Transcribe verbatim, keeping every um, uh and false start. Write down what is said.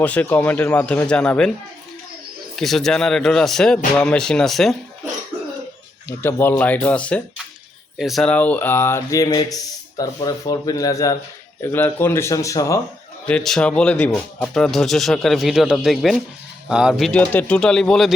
অবশ্যই কমেন্টের মাধ্যমে জানাবেন। কিছু জেনারেটর আছে, ধোয়া মেশিন আছে, একটা বল লাইটও আছে। এছাড়াও ডিএমএক্স, তারপরে four pin laser, এগুলার কন্ডিশন সহ রেট সহ বলে দিব। আপনারা ধৈর্য সহকারে ভিডিওটা দেখবেন আর ভিডিওতে টোটালি বলে দিব।